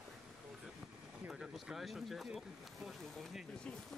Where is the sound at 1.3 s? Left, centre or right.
Centre.